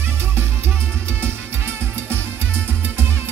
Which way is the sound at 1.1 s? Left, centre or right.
Right.